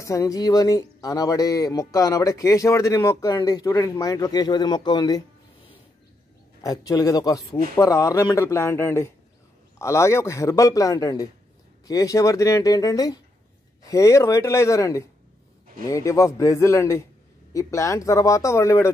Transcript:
సంజీవని అనబడే మొక్క అనబడే కేశవర్ధిని మొక్క అండి. చూడండి, మా ఇంట్లో కేశవర్ధిని మొక్క ఉంది. యాక్చువల్గా ఇది ఒక super ornamental plant అండి, అలాగే ఒక హెర్బల్ ప్లాంట్ అండి. కేశవర్ధిని అంటే ఏంటండి? హెయిర్ వైటలైజర్ అండి. నేటివ్ ఆఫ్ బ్రెజిల్ అండి. ఈ ప్లాంట్ తర్వాత వరల్డ్ వైడ్.